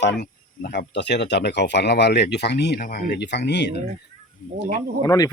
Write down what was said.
ฝันนะครับตาเสียตาจับในเขาฝันแล้วว่าเลขอยู่ฝั่งนี้แล้วว่าเลขอยู่ฝั่งนี้นะ โอ้นอนอยู่ อ๋อนอนนี่